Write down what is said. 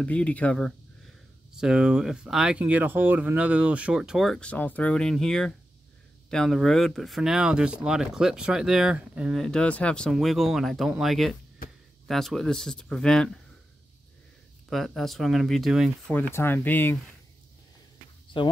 The beauty cover. So if I can get a hold of another little short Torx, I'll throw it in here down the road. But for now, there's a lot of clips right there, and it does have some wiggle, and I don't like it. That's what this is to prevent. But that's what I'm going to be doing for the time being. So.